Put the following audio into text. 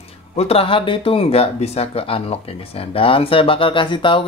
Ultra HD itu nggak bisa ke unlock ya guys ya. Dan saya bakal kasih tahu.